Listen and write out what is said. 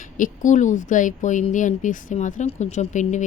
ఎక్కువ లూజ్గా అయిపోయింది అనిపిస్తే మాత్రం కొంచెం పిండి.